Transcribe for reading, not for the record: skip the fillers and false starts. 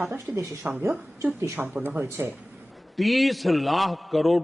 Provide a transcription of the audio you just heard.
27টি দেশের সঙ্গেও চুক্তি সম্পন্ন হয়েছে। 30 लाख करोड़।